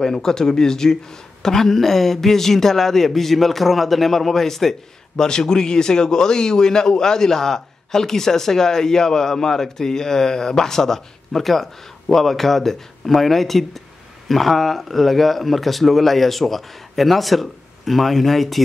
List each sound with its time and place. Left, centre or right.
0.0 s speech: centre